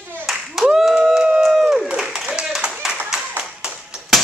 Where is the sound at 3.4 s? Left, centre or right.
Centre.